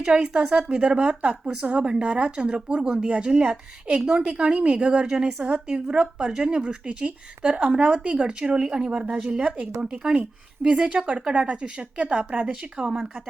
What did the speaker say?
48 तासात विदर्भात नागपूरसह भंडारा, चंद्रपूर, गोंदिया जिल्ह्यात एक दोन ठिकाणी मेघगर्जनेसह तीव्र पर्जन्यवृष्टीची, तर अमरावती, गडचिरोली आणि वर्धा जिल्ह्यात एक दोन ठिकाणी विजेच्या कडकडाटाची शक्यता प्रादेशिक हवामान खात्यानं.